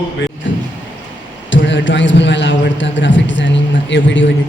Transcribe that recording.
थोडं ड्रॉइंग्स बनवायला आवडतं, graphic designing, video editing.